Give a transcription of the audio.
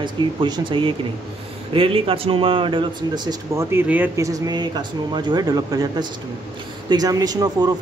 इसकी पोजीशन सही है कि नहीं। Rarely carcinoma develops in the cyst, बहुत ही रेयर केसेस में कार्सिनोमा जो है डेवलप कर जाता है सिस्ट में। तो एग्जामिनेशन ऑफ।